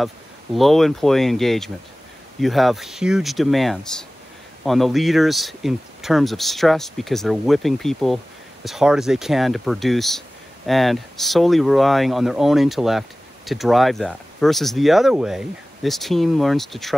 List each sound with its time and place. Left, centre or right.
0.6 s speech: centre